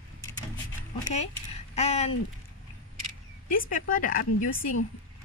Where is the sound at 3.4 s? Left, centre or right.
Left.